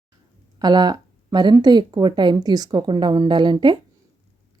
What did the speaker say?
అలా మరింత ఎక్కువ టైం తీసుకోకుండా ఉండాలంటే